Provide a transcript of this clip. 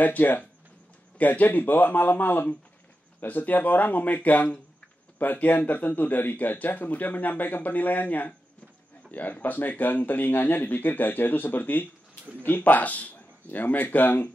Gajah. Gajah dibawa malam-malam. Nah, setiap orang memegang bagian tertentu dari gajah, kemudian menyampaikan penilaiannya. Ya, pas megang telinganya dipikir gajah itu seperti kipas. Yang megang